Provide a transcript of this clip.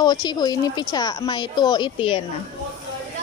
我欺负ini 比较买多一点。